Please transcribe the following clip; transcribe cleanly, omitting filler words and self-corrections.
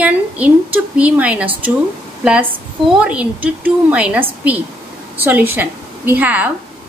N into p minus 2 plus 4 into 2 minus p. Solution. We have